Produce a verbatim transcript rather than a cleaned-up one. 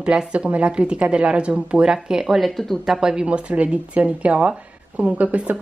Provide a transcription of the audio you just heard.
Complesso come La critica della ragion pura, che ho letto tutta, poi vi mostro le edizioni che ho. Comunque questo.